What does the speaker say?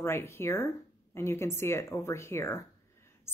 Right here, and you can see it over here.